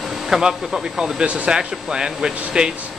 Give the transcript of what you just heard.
Come up with what we call the business action plan, which states